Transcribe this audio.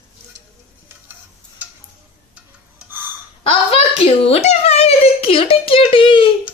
అబ్బా క్యూటీ పై, ఇది cutie cutie.